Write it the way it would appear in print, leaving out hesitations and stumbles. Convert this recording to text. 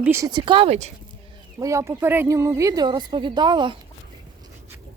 Більше цікавить, бо я в попередньому відео розповідала.